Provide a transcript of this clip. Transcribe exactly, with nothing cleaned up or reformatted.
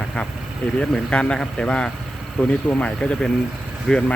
นะครับ เอ บี เอส เหมือนกันนะครับ แต่ว่าตัวนี้ตัวใหม่ก็จะเป็นเรือน